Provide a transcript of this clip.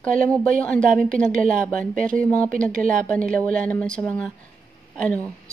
Kala mo ba yung ang daming pinaglalaban, pero yung mga pinaglalaban nila wala naman sa mga ano,